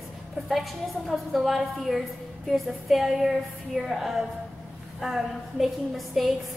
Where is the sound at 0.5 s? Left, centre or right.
Centre.